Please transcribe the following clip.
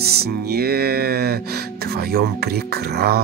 Сне твоем прекрасном.